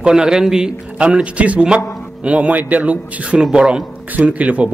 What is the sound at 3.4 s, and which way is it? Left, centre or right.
Speech, centre.